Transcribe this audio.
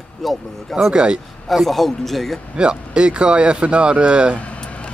Dat is altijd leuk. Even, Oké. Even houdoe zeggen. Ja, ik ga even naar.